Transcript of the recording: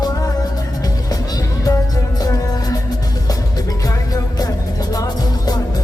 ฉันได้เจอเธอ แต่ไม่เคยเข้ากันทะเลาะทุกวัน。